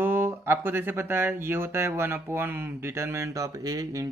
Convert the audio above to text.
तो आपको जैसे पता है ये होता है 1 upon determinant of A।